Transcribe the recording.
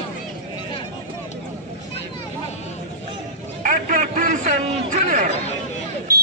Edward Wilson Junior.